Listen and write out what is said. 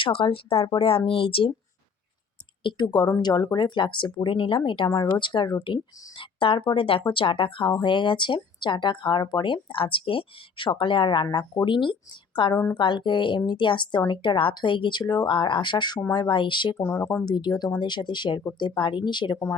সকাল তারপরে আমি এই যে একটু গরম জল করে ফ্লাক্সে পুড়ে নিলাম, এটা আমার রোজকার রুটিন। তারপরে দেখো চাটা খাওয়া হয়ে গেছে। চাটা খাওয়ার পরে আজকে সকালে আর রান্না করিনি, কারণ কালকে এমনিতে আসতে অনেকটা রাত হয়ে গেছিলো, আর আসার সময় বা এসে কোনো রকম ভিডিও তোমাদের সাথে শেয়ার করতে পারিনি সেরকম।